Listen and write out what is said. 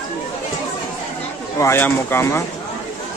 Via Mokama.